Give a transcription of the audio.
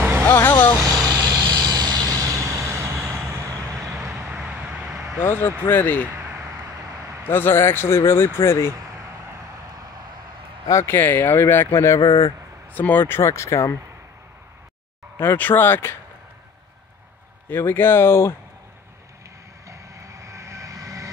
Oh, hello. Those are pretty. Those are actually really pretty. Okay, I'll be back whenever some more trucks come. Another truck. Here we go.